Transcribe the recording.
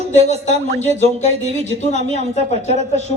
देवस्थान म्हणजे जोमकाई देवी, जिथून आम्ही आमचा प्रचाराचा शुभ.